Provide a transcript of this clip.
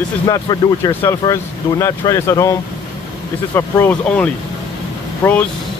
This is not for do-it-yourselfers. Do not try this at home. This is for pros only. Pros.